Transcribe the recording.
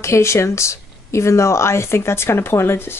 Even though I think that's kind of pointless.